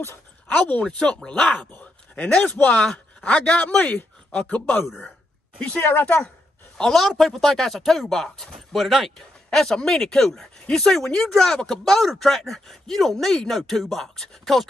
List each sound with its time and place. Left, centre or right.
0.5 s a man's voice: left
3.5 s speech: left
5.8 s a woman's voice: left
6.0 s speech: left
6.8 s speech: centre